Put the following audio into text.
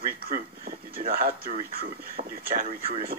Recruit. You do not have to recruit. You can recruit if you